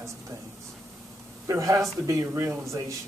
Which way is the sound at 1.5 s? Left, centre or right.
Right.